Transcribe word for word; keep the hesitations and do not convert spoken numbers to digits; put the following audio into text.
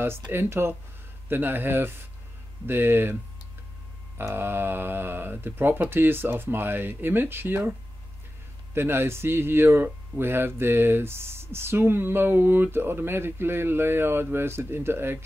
Just enter. Then I have the uh, the properties of my image here. Then I see here we have the zoom mode, automatically layout, where is it interaction.